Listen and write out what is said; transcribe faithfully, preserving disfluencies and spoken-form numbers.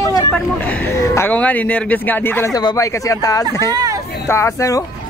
Ako nga, ninervous nga dito lang sa baba eh, kasi ang taas na eh. Taas na, no?